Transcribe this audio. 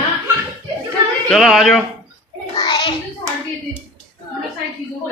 चलो आ जाओ।